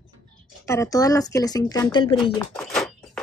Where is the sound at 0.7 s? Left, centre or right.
Centre.